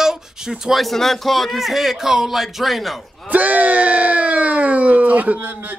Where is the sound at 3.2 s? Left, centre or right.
Right.